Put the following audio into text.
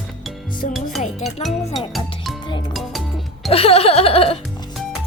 สงสัยจะต้องใส่คอนแทคเลนส์